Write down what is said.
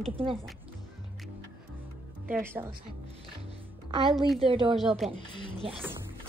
Get them inside. They're still outside. I leave their doors open. Yes.